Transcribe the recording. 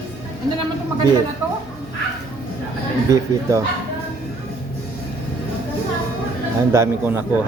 Ano naman ito maganda Beef. Na to? Beef ito. Ang dami kong nakuha.